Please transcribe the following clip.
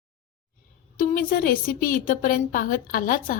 तुम्ही जर रेसिपी इथंपर्यंत पाहत आलाच आहात.